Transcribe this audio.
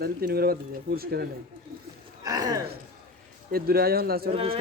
তাহলে তিন করে বাদ দিয়ে পুরস্কার নেই। এ দূরে আইন লাস্ট।